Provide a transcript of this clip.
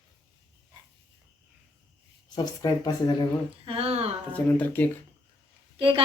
Subscribe 500 झाल्यामुळे. हा. त्याच्यानंतर केक. केक.